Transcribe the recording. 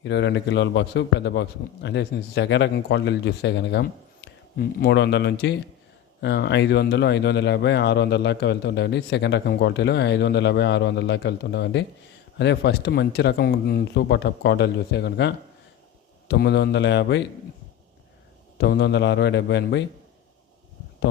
22 కిలోల బాక్సు, పెద్ద బాక్సు. అదే సెకండ్ రకం క్వాలిటీలు చూస్తే కనుక 300 నుంచి 500, 550, 600 దాకా వెళ్తుంటాయండి. సెకండ్ రకం క్వాలిటీలు 550, 600 దాకా వెళ్తుంటాయండి. అదే ఫస్ట్ మంచి రకం సూపర్ టాప్ క్వాలిటీలు చూస్తే కనుక 950, 960, 70, 80.